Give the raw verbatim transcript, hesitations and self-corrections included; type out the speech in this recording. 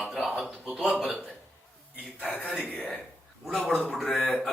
ಮಾತ್ರ ಅದ್ಭುತವಾಗಿ ಬರುತ್ತೆ. ಈ ತರಕಾರಿಗೆ ಹುಳ ಹೊಡೆದು ಬಿಟ್ರೆ.